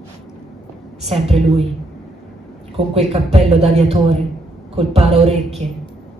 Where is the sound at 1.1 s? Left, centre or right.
Right.